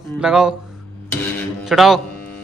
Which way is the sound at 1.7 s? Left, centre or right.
Centre.